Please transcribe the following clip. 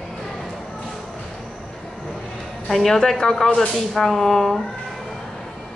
海牛在高高的地方哦。